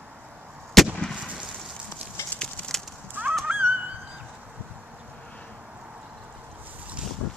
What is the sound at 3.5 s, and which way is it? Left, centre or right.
Music, right.